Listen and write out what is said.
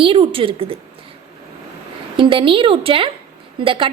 நீரூற்று இருக்குது. இந்த நீரூற்றை இந்த